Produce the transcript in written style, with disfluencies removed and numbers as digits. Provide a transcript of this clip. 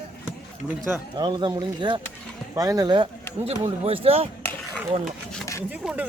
முடிஞ்சா? அவ்வளோதான், முடிஞ்சு. ஃபைனலு இஞ்சி பூண்டு போயிட்டு போடணும். இஞ்சி பூண்டு.